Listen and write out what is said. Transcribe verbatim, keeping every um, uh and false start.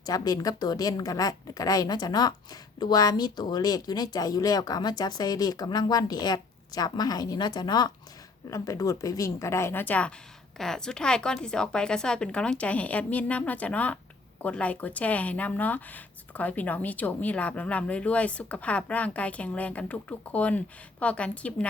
จับเด่นกับตัวเด่นก็ได้ก็ได้เนาะจ้ะเนาะหรือว่ามีตัวเลขอยู่ในใจอยู่แล้วก็เอามาจับใส่เลขกำลังวันที่แอดจับมาให้นี่เนาะจ้ะเนาะ ลองไปดูดไปวิ่งก็ได้เนาะจ้ะก็สุดท้ายก่อนที่จะออกไปก็ซอยเป็นกำลังใจให้แอดมินนำเนาะจ้ะเนาะกดไลค์กดแชร์ให้นำเนาะ ขอให้พี่น้องมีโชคมีลาภลำๆรวยๆสุขภาพร่างกายแข็งแรงกันทุกๆคนพ้อกันคลิปหน้า